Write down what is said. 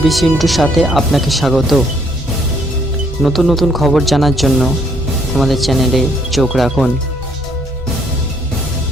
24 ইন্টুর সাথে আপনাকে স্বাগত। নতুন নতুন খবর জানার জন্য আমাদের চ্যানেলে চোখ রাখুন।